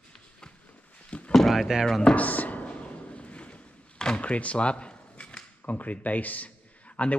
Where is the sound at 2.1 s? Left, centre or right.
Left.